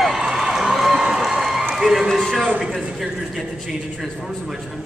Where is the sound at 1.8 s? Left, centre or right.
Centre.